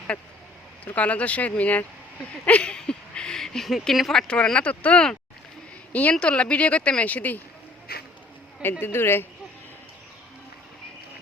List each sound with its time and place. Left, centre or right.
0.9 s speech: left
8.8 s a woman's voice: left